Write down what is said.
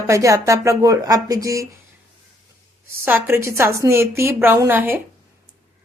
पाहिजे. आता आपला गोळ, आपली जी साखरेची चाचणी आहे ती ब्राऊन आहे.